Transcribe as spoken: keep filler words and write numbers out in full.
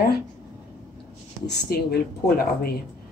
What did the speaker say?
This thing will pull away.